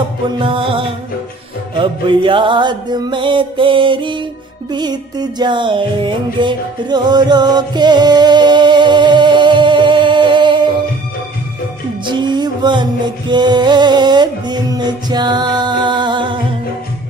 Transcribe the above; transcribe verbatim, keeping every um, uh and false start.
अपना। अब याद में तेरी बीत जाएंगे रो रो के जीवन के दिन चार।